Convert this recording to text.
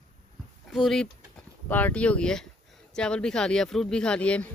पूरी पार्टी हो गई है, चावल भी खा लिया, फ्रूट भी खा लिए।